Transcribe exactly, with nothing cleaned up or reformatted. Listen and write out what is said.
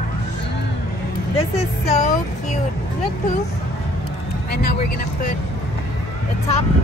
This is so cute. Look, Pooh. And now we're gonna put the top.